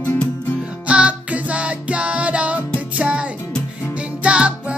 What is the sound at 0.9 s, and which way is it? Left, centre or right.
Music, centre.